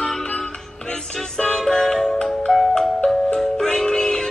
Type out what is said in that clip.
Mr. Sandman, bring me.